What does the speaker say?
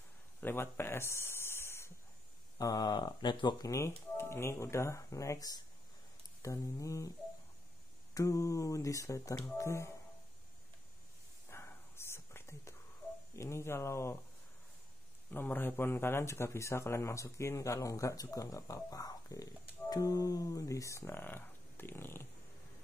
Lewat PS Network ini. Ini udah next, dan ini do this later. Oke. Nah, seperti itu. Ini kalau nomor handphone kalian juga bisa kalian masukin, kalau enggak juga enggak apa-apa. Oke, do this. Nah, ini.